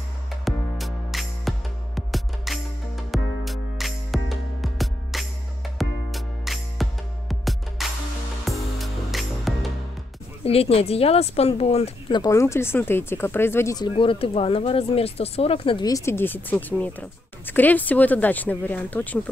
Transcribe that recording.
Летнее одеяло спанбонд, наполнитель синтетика, производитель город Иваново, размер 140 на 210 сантиметров. Скорее всего, это дачный вариант, очень